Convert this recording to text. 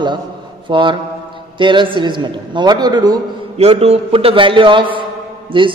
For Taylor series method. Now what you have to do, you have to put the value of this.